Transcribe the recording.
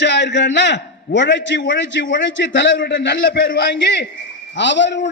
ஆயிருக்கிறான்னா உழைச்சி உழைச்சி உழைச்சி தலைவர்கிட்ட நல்ல பேர் வாங்கி அவருடைய.